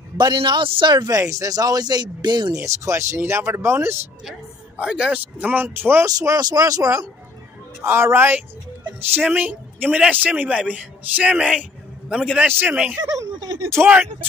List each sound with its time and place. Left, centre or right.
0.2 s speech: right
1.2 s speech: right
2.5 s speech: right
4.7 s a man's voice: centre; by 6.0 s right
6.0 s speech: right
7.8 s a man's voice: right; by 12.4 s centre
12.4 s a man's voice: right
12.7 s speech: centre
13.1 s a sound: right
13.8 s a man's voice: right